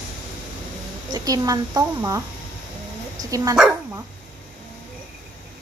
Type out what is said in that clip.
จะกินมันต้มเหรอ จะกินมันต้มเหรอ?